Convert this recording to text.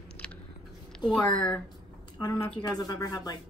Or I don't know if you guys have ever had like